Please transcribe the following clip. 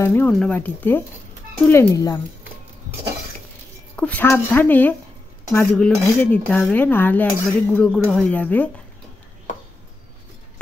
আমি অন্য বাটিতে তুলে নিলাম। খুব সাবধানে মাছগুলো ভেজে নিতে হবে, নাহলে একবারে গুঁড়ো গুঁড়ো হয়ে যাবে।